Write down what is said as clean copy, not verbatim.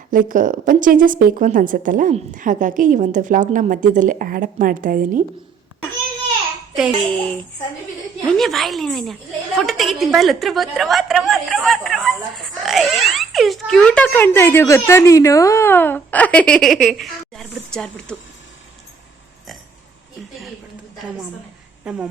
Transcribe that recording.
Like ಒಂದು changes ಬೇಕು ಅಂತ ಅನ್ಸುತ್ತಲ್ಲ, ಹಾಗಾಗಿ ಈ ಒಂದು ವ್ಲಾಗ್ನ ಮಧ್ಯದಲ್ಲಿ ಆ್ಯಡಪ್ ಮಾಡ್ತಾಯಿದ್ದೀನಿ. ಬಾಯಲ್ಲಿ ಫೋಟೋ ತೆಗಿತೀನಿ, ಬಾಯಲ್ಲಿ ಹತ್ರ ಬಾ, ಹತ್ರ ಬಾ, ಹತ್ರ ಬಾ, ಹತ್ರ ಬಾ, ಹತ್ರ ಬಾ. ಎಷ್ಟು ಕ್ಯೂಟಾಗಿ ಕಾಣ್ತಾ ಇದೆಯಾ ಗೊತ್ತಾ ನೀನು? ಜಾರ್ಬಿಡ್ತು, ಜಾರ್ಬಿಡ್ತು. ನಮ್ಮ.